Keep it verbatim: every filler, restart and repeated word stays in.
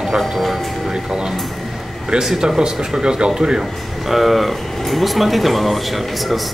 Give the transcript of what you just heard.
Kontrakto reikalam. Turės įtakos kažkokios, gal turi jau? E, bus matyti, manau, čia viskas.